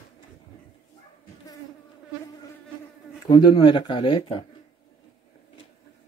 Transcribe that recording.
Quando eu não era careca,